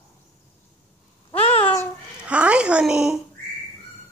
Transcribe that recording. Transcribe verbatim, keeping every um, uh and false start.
Hi, honey.